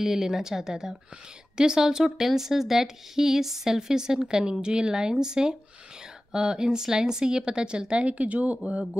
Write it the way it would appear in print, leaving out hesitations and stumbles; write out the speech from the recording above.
ले लेना चाहता था। This also tells us that he is selfish and cunning. जो ये लाइन्स हैं, इन लाइन से ये पता चलता है कि जो